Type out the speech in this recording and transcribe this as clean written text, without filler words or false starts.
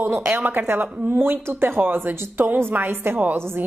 É uma cartela muito terrosa, de tons mais terrosos em